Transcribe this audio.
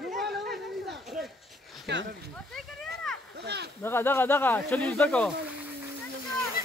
دغه دغه دغه چلی زده کو.